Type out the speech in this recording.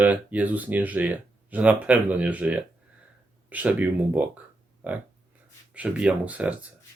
Jezus nie żyje, że na pewno nie żyje. Przebił mu bok, tak? Przebija mu serce.